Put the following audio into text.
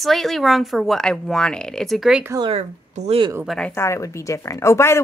Slightly wrong for what I wanted. It's a great color of blue, but I thought it would be different. Oh, by the